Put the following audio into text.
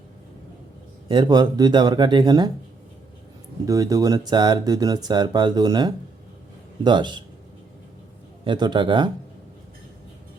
এরপর 2 দিয়ে আবার কাটি এখানে, 2 দুগুণে 4, 2 দুগুণে 4, 5 দুগুণে 10, এত টাকা।